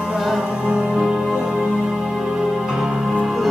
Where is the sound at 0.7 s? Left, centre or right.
Centre.